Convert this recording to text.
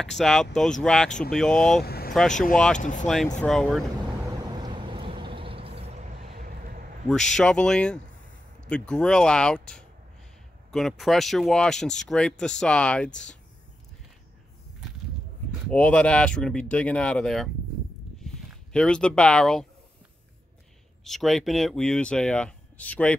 Out. Those racks will be all pressure washed and flamethrowered. We're shoveling the grill out. Going to pressure wash and scrape the sides. All that ash we're going to be digging out of there. Here is the barrel. Scraping it, we use a scraper.